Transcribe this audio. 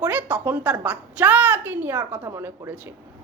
করে তখন তার বাচ্চাকে নেওয়ার কথা মনে পড়েছে।